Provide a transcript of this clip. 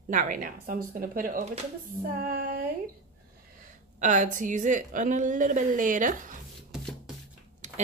Not right now. So I'm just gonna put it over to the side to use it on a little bit later.